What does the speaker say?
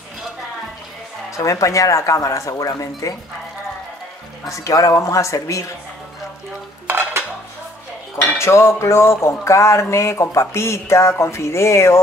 Se va a empañar la cámara seguramente. Así que ahora vamos a servir. Con choclo, con carne, con papita, con fideo.